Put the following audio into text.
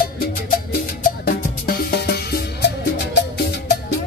(no speech)